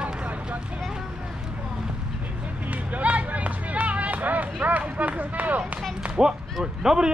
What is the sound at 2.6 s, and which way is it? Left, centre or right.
Speech, right.